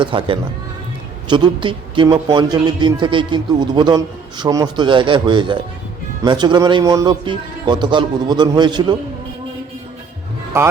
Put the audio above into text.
থাকে না। চতুর্থী কিংবা পঞ্চমীর দিন থেকেই কিন্তু উদ্বোধন সমস্ত জায়গায় হয়ে যায়। মেচোগ্রামের এই মণ্ডপটি গতকাল উদ্বোধন হয়েছিল।